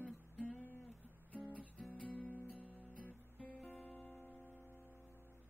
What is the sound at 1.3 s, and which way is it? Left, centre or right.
Music, left.